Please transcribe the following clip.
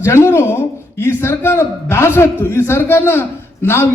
ಜನರು ಈ ಸರ್ಕಾರ ದಾಸತ್ತು, ಈ ಸರ್ಕಾರನ ನಾವು.